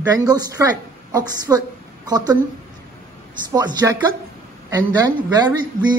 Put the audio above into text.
Bengal stripe Oxxford cotton sports jacket, and then wear it with